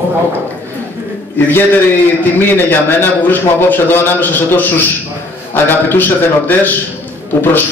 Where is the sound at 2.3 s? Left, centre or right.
Left.